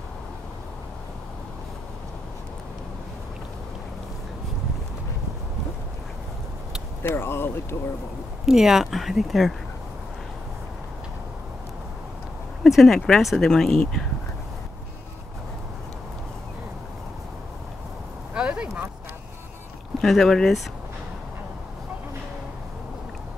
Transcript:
They're all adorable. Yeah, I think they're... What's in that grass that they want to eat? Oh, there's like moss stuff. Is that what it is? I don't know. Hi, Ember.